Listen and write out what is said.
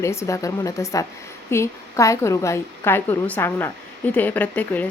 सुधाकर म्हणत असतात की काय करू गाई, काय करू सांग ना. इथे प्रत्येक वेळेस.